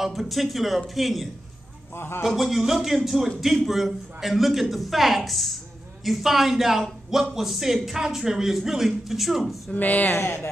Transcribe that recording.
A particular opinion. But when you look into it deeper and look at the facts, you find out what was said contrary is really the truth. Man.